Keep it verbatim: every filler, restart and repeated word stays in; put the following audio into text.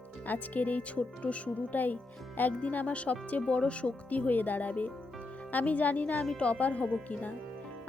আজকের এই ছোট্ট শুরুটাই একদিন আমার সবচেয়ে বড় শক্তি হয়ে দাঁড়াবে। আমি জানি না আমি টপার হব কি না।